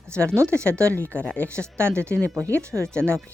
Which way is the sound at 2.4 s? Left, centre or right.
Right.